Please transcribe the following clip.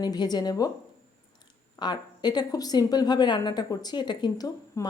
ভেজে নেব। আর এটা খুব সিম্পলভাবে রান্নাটা করছি, এটা কিন্তু।